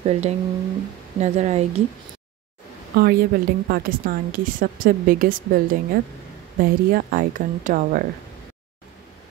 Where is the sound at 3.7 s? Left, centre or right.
Right.